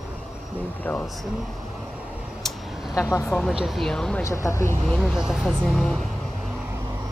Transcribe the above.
Bem próximo. Tá com a forma de avião, mas já tá perdendo, já tá fazendo.